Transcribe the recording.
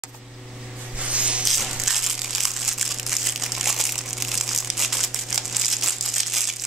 (no speech)